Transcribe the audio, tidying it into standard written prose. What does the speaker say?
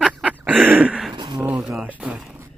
Oh gosh, but.